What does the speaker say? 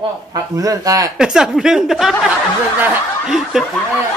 Sak bulan tak. Sak bulan tak. Sak bulan tak.